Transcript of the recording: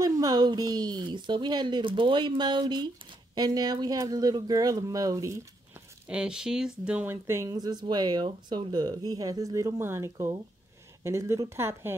Emoti. So we had little boy Emoti, and now we have the little girl Emoti, and she's doing things as well. So look, he has his little monocle and his little top hat.